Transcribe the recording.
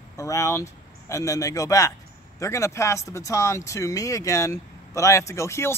Around, and then they go back. They're gonna pass the baton to me again, but I have to go heel.